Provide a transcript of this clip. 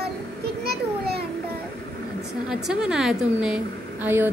कितने दूर है अंदर? अच्छा, अच्छा बनाया तुमने अयोध्या।